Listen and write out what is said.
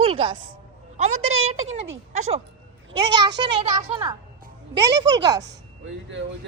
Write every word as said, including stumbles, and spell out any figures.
ফুল গাছ আমাদের এই একটা কিনে দিই, আসো। এ আসে না, এটা আসে না, বেলি ফুল গাছ। ওই যে ওই।